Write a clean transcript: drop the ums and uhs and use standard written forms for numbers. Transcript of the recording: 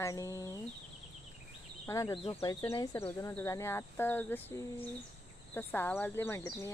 आणि मला म्हणतात झोपायचं नाही, सर्वजण म्हणतात. आणि आत्ता जशी तर 6 वाजले म्हटले मी.